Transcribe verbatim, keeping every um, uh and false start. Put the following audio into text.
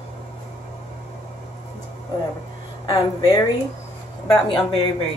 Whatever. I'm very, about me, I'm very, very